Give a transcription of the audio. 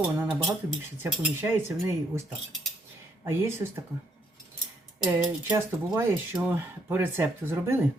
Вона набагато більше. Ця поміщається в неї ось так. А є ось така. Часто буває, що по рецепту зробили.